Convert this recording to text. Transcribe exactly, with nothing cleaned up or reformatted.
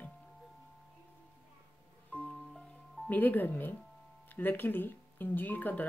मेरे घर में लकीली अंजीर का।